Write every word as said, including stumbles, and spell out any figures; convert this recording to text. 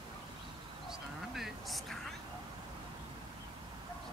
Stand it. Stand.